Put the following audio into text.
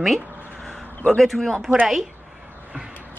Mí, porque estuvimos por ahí.